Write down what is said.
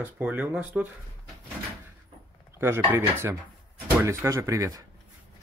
Полли у нас тут. Скажи привет всем. Полли, скажи привет.